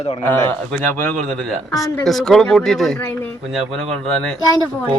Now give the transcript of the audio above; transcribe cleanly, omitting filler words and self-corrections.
കുഞ്ഞാപ്പൂനെ കൊടുത്തിട്ടില്ല. സ്കൂൾ പൂട്ടിട്ട്. കുഞ്ഞാപ്പൂനെ കൊണ്ടുവരാന്. അതിന്റെ ഫോൺ.